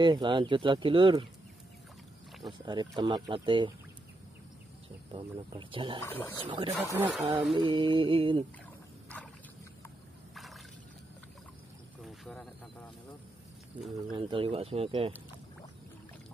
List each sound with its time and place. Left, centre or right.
0.0 s speech: centre
2.6 s speech: centre
5.1 s speech: right
6.0 s speech: centre
6.4 s speech: right
6.8 s speech: centre
7.5 s speech: right
10.3 s a sound: centre
12.0 s a sound: centre
14.1 s speech: right